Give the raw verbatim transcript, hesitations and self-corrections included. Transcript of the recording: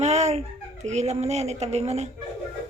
Mahal, tigilan mo na yan. Itabi mo na.